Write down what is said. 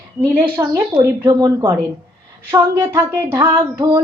নীলের সঙ্গে পরিভ্রমণ করেন। সঙ্গে থাকে ঢাক ঢোল।